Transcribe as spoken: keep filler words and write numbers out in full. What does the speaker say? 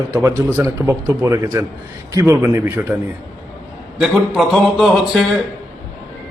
তোফাজ্জল হোসেন একটা বক্তব্য রেখেছেন, কি বলবেন এই বিষয়টা নিয়ে? দেখুন, প্রথমত হচ্ছে।